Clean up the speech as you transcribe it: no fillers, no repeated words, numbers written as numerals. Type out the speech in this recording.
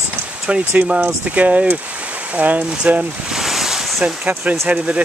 22 miles to go, and St Catherine's Head in the